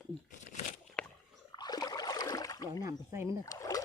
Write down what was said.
เดี๋ยวน้ำไปใส่มันเด้อ